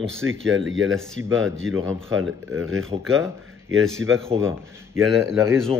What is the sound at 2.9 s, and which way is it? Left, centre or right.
Speech, centre.